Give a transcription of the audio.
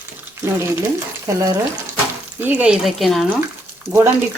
ನೋಡಿ ಇಲ್ಲಿ ಕಲರು. ಈಗ ಇದಕ್ಕೆ ನಾನು ಗೋಡಂಬಿ.